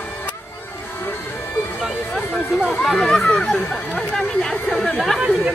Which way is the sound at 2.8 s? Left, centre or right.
Centre.